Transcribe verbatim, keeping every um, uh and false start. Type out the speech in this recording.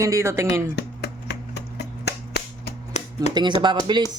Dito, tingin. Tingin sa papa, bilis.